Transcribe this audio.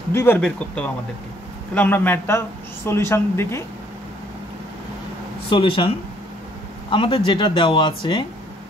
দুইবার বের করতে হবে আমাদেরকে। তাহলে আমরা ম্যাথটা সলিউশন দেখি। সলিউশন আমাদের যেটা দেওয়া আছে।